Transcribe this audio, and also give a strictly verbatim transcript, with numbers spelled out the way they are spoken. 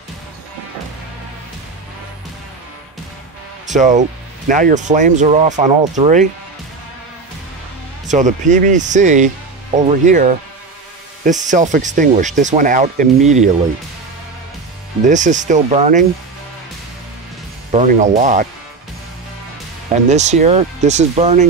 So now your flames are off on all three. So the P V C over here, this self-extinguished. This went out immediately. This is still burning, burning a lot. And this here, this is burning.